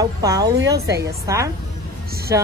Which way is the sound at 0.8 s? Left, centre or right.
Right.